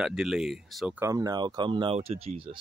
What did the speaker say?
Not delay. So come now, come now to Jesus.